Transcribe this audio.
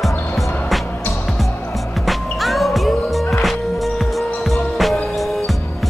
On you.